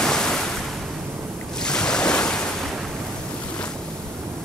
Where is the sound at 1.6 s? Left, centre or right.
Centre.